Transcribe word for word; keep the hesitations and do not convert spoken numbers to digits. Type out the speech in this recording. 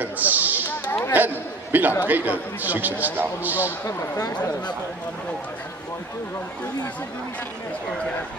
En Milan Reden, succes dames.